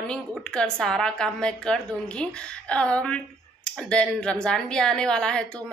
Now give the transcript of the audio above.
Morning उठकर सारा काम मैं कर दूँगी। Then Ramzan भी आने वाला है तो।